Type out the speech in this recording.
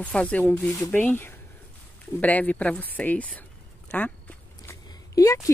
Vou fazer um vídeo bem breve para vocês, tá? E aqui.